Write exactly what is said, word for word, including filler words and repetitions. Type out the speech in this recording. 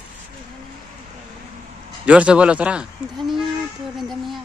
जोर से बोलो थोड़ा। धनिया तोड़े धनिया।